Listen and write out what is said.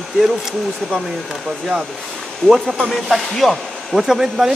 Inteiro full o escapamento, rapaziada. O outro escapamento tá aqui, ó. O outro escapamento não dá nem